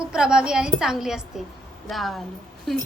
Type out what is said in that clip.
खूप प्रभावी आणि चांगली असते. झालं.